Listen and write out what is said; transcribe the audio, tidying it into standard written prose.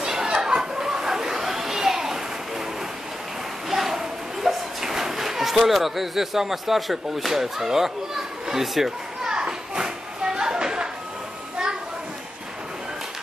Ну что, Лера, ты здесь самая старшая получается, да? Из всех?